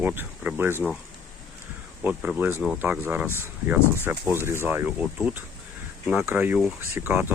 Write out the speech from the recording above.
От приблизно отак зараз я це все позрізаю отут на краю сікатором.